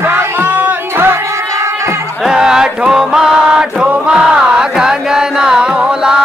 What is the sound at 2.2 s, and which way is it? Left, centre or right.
Music, centre.